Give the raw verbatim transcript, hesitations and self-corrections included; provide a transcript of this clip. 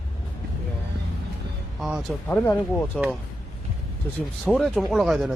아, 저 다름이 아니고 저, 저 지금 서울에 좀 올라가야 되는데.